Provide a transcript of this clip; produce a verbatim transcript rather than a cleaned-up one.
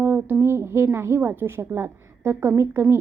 तुम्ही हे नाही वाचू शकलात तर कमीत कमी.